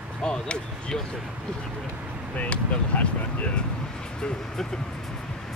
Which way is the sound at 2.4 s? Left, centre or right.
Left.